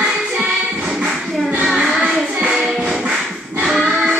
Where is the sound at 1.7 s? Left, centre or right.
Centre.